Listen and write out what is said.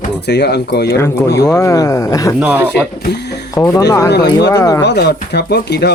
Txawm yog uncle yuav. Uncle yuav. Qau tau noj uncle yuav.